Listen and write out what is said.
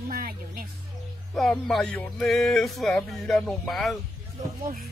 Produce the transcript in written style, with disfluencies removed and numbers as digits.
Mayonesa. La mayonesa, mira nomás.